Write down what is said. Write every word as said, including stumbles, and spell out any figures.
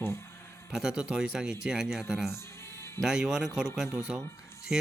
바다도 더 이상 있지 아니하더라. 나 요한은 거룩한 도성 새.